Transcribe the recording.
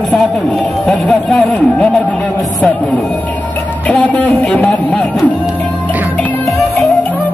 1 dan juga Fahri nomor punggung 10. Pelatih Imam Mahdi.